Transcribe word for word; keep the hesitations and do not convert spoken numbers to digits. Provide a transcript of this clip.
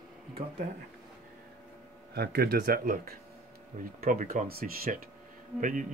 You got that? How good does that look? Well, you probably can't see shit, but you,